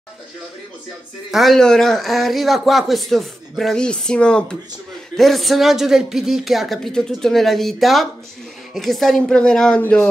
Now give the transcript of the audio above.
Allora, arriva qua questo bravissimo personaggio del PD che ha capito tutto nella vita e che sta rimproverando.